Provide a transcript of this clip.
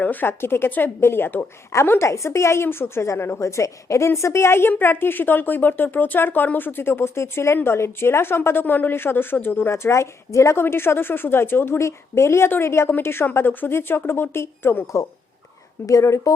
সাক্ষী থেকেছে বেলিয়াতোড়, এমনটাই সিপিআইএম সূত্রে জানানো হয়েছে। এদিন সিপিআইএম প্রার্থী শীতল কৈবর্তর প্রচার কর্মসূচিতে উপস্থিত ছিলেন দলের জেলা সম্পাদক মণ্ডলীর সদস্য যদুনাথ রায়, জেলা কমিটির সদস্য সুজয় চৌধুরী, বেলিয়াতোড় এরিয়া কমিটির সম্পাদক সুজিত চক্রবর্তী প্রমুখ। Bureau report.